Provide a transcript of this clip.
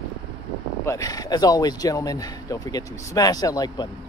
But as always, gentlemen, don't forget to smash that like button.